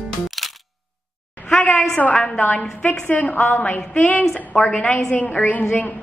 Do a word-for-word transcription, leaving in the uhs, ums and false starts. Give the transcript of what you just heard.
Hi guys! So I'm done fixing all my things, organizing, arranging.